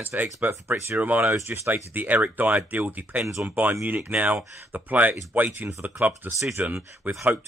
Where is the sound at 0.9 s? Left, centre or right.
Right.